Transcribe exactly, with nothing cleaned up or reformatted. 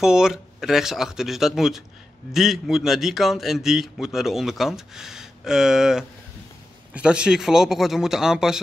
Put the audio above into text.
Voor, rechts achter. Dus dat moet, die moet naar die kant en die moet naar de onderkant. Uh, dus dat zie ik voorlopig wat we moeten aanpassen.